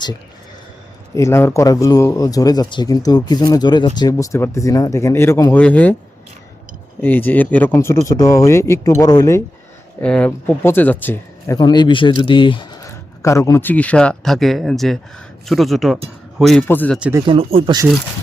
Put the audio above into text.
এই লাউয়ের কড়াগুলো ঝরে যাচ্ছে, কিন্তু কি জন্য ঝরে যাচ্ছে বুঝতে পারতেছি না। দেখেন এরকম হয়ে হয়ে এই যে এরকম ছোটো ছোটো হয়ে একটু বড় হলেই পচে যাচ্ছে। এখন এই বিষয়ে যদি কারো কোনো চিকিৎসা থাকে যে ছোট ছোট হয়ে পচে যাচ্ছে, দেখেন ওই পাশে।